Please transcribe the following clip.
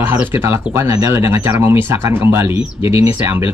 Harus kita lakukan adalah dengan cara memisahkan kembali. Jadi ini saya ambil.